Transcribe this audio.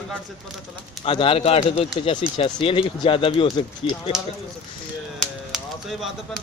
Card से पता चला। आधार कार्ड से तो 85-86 है, लेकिन ज़्यादा भी हो सकती है। ज़्यादा भी हो सकती है। हाँ सही बात है। पर।